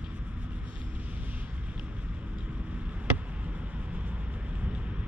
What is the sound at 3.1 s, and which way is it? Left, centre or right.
Vehicle, right.